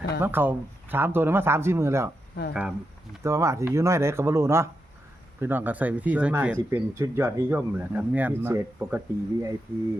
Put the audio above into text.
มันเข้าสามตัวนี่มาสามสี่มื้อแล้ว ค่ะ ครับ แต่ว่ามันอาจจะอยู่น้อยใดก็บ่รู้เนาะ พี่น้องก็ใช้วิธีสังเกต ส่วนมากสิเป็นชุดยอดนิยมแหละครับ แม่นเนาะ พิเศษ ปกติ VIP